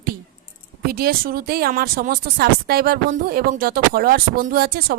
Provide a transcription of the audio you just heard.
ভিডিওর শুরুতেই আমার সমস্ত সাবস্ক্রাইবার বন্ধু এবং যত ফলোয়ার্স বন্ধু আছে।